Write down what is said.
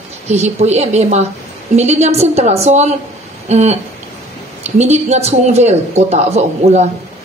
Hei hi pawi em em a. Millennium Centre ah sawn minute nga chhung vel kawtah va awm ula.